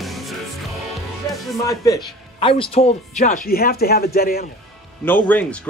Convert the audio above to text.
It's actually my fish. I was told, Josh, you have to have a dead animal. No rings.